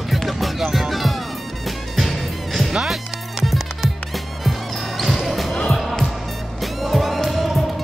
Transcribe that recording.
Nice.